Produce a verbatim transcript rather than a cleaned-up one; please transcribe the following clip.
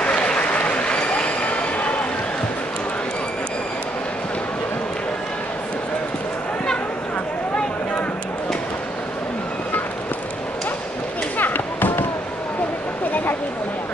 等一下，可以再下去。